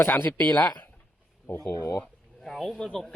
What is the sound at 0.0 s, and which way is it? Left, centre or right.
Speech, left.